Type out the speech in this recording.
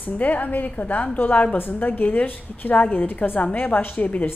Amerika'dan dolar bazında gelir, kira geliri kazanmaya başlayabilirsiniz.